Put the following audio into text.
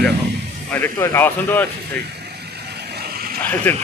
দেখো, মানে দেখতে পাচ্ছি, আওয়াজ শুনতে পাচ্ছি সেই।